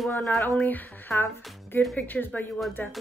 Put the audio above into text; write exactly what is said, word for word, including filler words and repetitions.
You will not only have good pictures, but you will definitely